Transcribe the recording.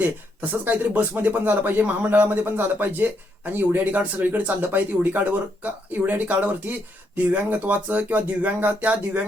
तसंच काहीतरी बसमध्ये पण झालं पाहिजे, महामंडळामध्ये पण झालं पाहिजे आणि UDID card सगळीकडे चाललं पाहिजे. UDID कार्डवरती दिव्यांगत्वाचं किंवा त्या दिव्यांग.